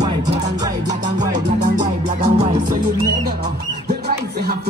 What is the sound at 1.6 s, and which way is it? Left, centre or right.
Music, centre.